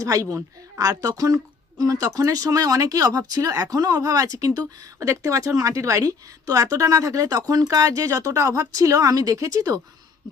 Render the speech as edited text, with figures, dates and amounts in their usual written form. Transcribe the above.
ভাই বোন। আর তখনের সময় অনেকই অভাব ছিল, এখনও অভাব আছে, কিন্তু দেখতে পাচ্ছ মাটির বাড়ি, তো এতটা না থাকলে তখনকার যে যতটা অভাব ছিল আমি দেখেছি তো।